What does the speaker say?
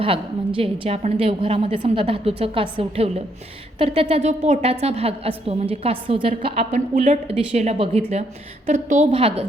भाग म्हणजे जे आपण देवघरामध्ये समजा धातूचं कासव ठेवलं तर त्याचा जो पोटाचा भाग असतो, म्हणजे कासव जर का आपण उलट दिशेला बघितलं तर तो भाग.